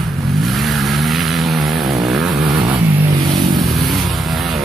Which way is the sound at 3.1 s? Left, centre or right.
Right.